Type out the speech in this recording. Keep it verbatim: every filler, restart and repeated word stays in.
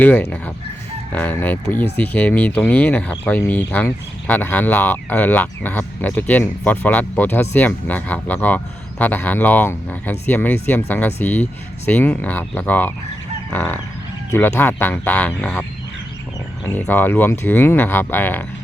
รื่อยๆนะครับ อ่าในปุ๋ยอินทรีย์เคมีตรงนี้นะครับก็มีทั้งธาตุอาหารหลักเอ่อหลักนะครับไนโตรเจนฟอสฟอรัสโพแทสเซียมนะครับแล้วก็ธาตุอาหารรองนะแคลเซียมแมกนีเซียมสังกะสีซิงค์นะครับแล้วก็ อ่าจุลธาตุต่างๆนะครับ โอ้อันนี้ก็รวมถึงนะครับอ่า